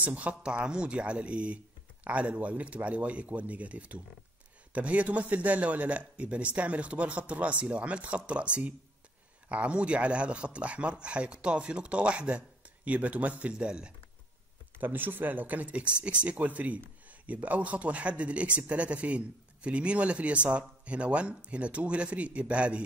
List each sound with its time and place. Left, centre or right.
0.0 s speech: right
14.8 s speech: right